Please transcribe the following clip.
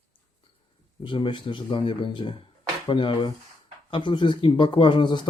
Że myślę, że danie będzie wspaniałe. A przede wszystkim bakłażan został.